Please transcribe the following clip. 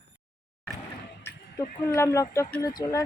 তো খুললাম, লকটা খুলে চলে।